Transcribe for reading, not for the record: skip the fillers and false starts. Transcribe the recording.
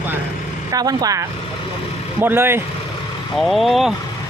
9,000 กว่า หมดเลย โอ้